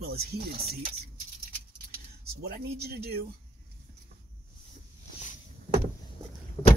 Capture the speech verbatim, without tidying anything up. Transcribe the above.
Well as heated seats. So what I need you to do